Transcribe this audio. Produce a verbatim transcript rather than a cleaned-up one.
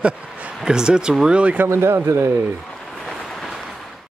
'Cause it's really coming down today.